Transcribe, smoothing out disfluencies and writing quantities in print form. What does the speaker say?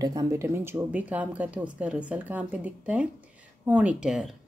Computer में जो भी काम करते हैं उसका रिजल्ट कहाँ पे दिखता है? मॉनिटर।